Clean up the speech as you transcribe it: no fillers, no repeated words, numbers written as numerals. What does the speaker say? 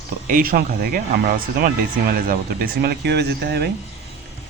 তো এই সংখ্যা থেকে আমরা হচ্ছে তোমার ডেসিমালে যাব। তো ডেসিমালে কীভাবে যেতে হয় ভাই?